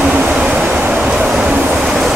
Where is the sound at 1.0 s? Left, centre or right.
Centre.